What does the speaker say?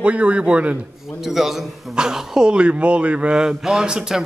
What year were you born in? 2000. Holy moly, man. Oh, I'm September.